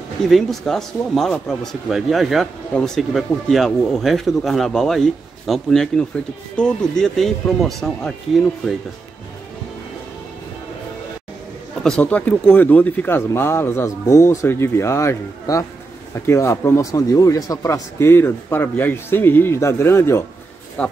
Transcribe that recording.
E vem buscar a sua mala para você que vai viajar, para você que vai curtir o resto do carnaval aí. Dá um pulinho aqui no Freitas, todo dia tem promoção aqui no Freitas. Ó, pessoal, tô aqui no corredor onde fica as malas, as bolsas de viagem, tá? Aqui a promoção de hoje, essa frasqueira para viagem semi-rígida, grande, ó. Tá.